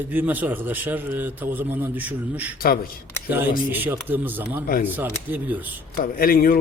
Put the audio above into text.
Düğmesi var arkadaşlar. Tabi o zamandan düşürülmüş. Tabii ki. Şöyle bastırayım. Daimi iş yaptığımız zaman sabitleyebiliyoruz. Tabii elin.